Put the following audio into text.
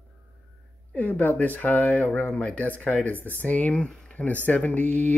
About this high around my desk height is the same, kind of 70